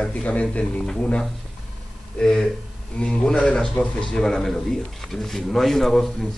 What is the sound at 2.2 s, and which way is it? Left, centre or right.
A man's voice, centre.